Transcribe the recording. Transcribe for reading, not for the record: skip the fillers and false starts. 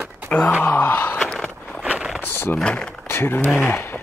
ああ、積もってるね。